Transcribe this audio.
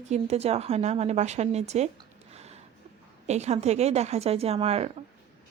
কিনতে যাওয়া হয় না, মানে বাসার নিচে এইখান থেকেই দেখা যায় যে আমার।